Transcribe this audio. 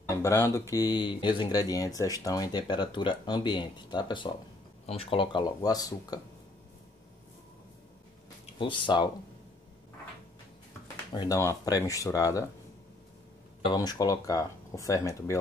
Lembrando que os ingredientes estão em temperatura ambiente, tá, pessoal? Vamos colocar logo o açúcar, o sal. Vamos dar uma pré-misturada. Vamos colocar o fermento biológico.